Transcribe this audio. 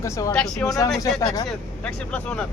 कसं वाटतं तुम्ही सांगू शकता का? Taxi plus owner.